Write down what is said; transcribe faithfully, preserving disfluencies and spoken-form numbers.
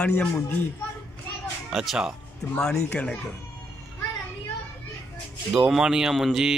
مانیاں مونجی۔ اچھا۔ تے مانی کنک۔ دو مانیاں مونجی۔